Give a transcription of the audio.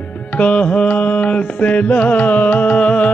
कहाँ से।